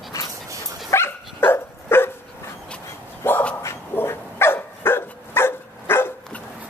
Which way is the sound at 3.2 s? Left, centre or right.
Left.